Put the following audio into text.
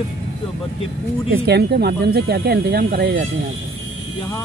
के पूरी इस कैंप के माध्यम से क्या क्या इंतजाम कराए जाते हैं यहाँ पर? यहाँ।